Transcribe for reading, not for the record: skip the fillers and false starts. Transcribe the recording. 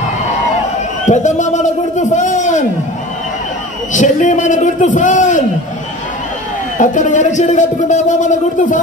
పెద్దమ్మ మన గుర్తు ఫ్యాన్, చెల్లి మన గుర్తు ఫ్యాన్, అక్కడ ఎర్రచీర కట్టుకున్నామా మన గుర్తు.